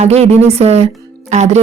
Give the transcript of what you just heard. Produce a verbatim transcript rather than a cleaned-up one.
ಹಾಗೆ ಇದ್ದೀನಿ ಸರ್. ಆದ್ರೆ.